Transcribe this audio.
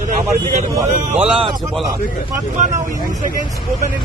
আমার ভিতরে বলা আছে, বলা আছে। Fatwa now used against women.